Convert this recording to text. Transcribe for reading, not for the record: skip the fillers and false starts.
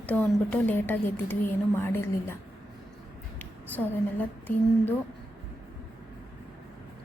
ಅಂದ್ಬಿಟ್ಟು ಲೇಟಾಗಿ ಎದ್ದಿದ್ವಿ, ಏನೂ ಮಾಡಿರಲಿಲ್ಲ. ಸೊ ಅದನ್ನೆಲ್ಲ ತಿಂದು.